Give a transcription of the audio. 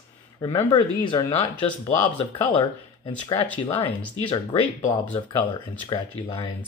Remember, these are not just blobs of color and scratchy lines. These are great blobs of color and scratchy lines.